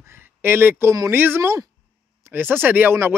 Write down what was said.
El comunismo, esa sería una buena.